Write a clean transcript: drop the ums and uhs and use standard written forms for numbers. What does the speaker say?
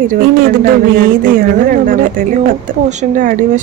ഇനി ഇതിന്റെ വീതിയാണ്. രണ്ടാമത്തേൽ 10. പോർഷന്റെ അടിവശം.